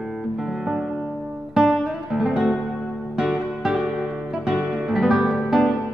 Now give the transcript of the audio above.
(no speech)